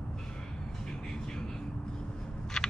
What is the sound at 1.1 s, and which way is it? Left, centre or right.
Vehicle, centre.